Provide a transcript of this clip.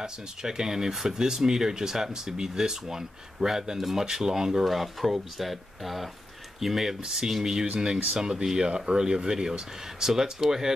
Capacitance checking, and for this meter it just happens to be this one rather than the much longer probes that you may have seen me using in some of the earlier videos. So let's go ahead.